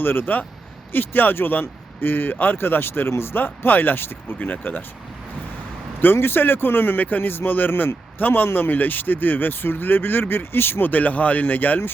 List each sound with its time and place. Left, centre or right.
0.0 s speech: left
6.0 s speech: left